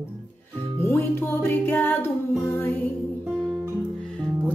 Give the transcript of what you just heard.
Muito obrigado, mãe, por